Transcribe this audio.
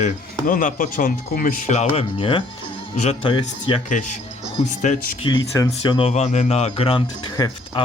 No na początku myślałem, nie? Że to jest jakieś chusteczki licencjonowane na Grand Theft.